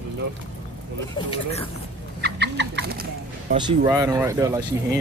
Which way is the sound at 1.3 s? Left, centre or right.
Centre.